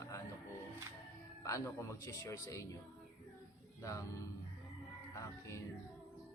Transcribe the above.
Paano ko mag-share sa inyo ng aking